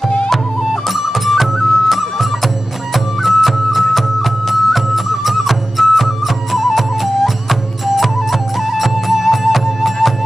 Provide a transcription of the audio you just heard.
(no speech)